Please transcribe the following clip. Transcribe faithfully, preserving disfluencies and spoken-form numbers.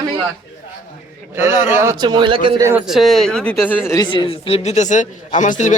এরা হচ্ছে মহিলা কেন্দ্রে হচ্ছে ই দিতেছে, স্লিপ দিতেছে। আমার স্লিপ।